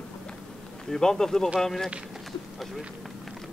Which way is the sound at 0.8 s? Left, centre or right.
Centre.